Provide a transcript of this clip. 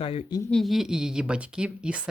І її, і її батьків, і